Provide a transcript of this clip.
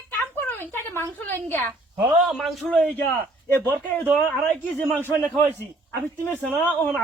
কাম করুন, তাহলে মাংস লইন গা। হ, মাংস লই গা। এ বরকে ধর 2.5 কেজি মাংস এনে খাওয়াইছি আমি, তুমি না ওহন।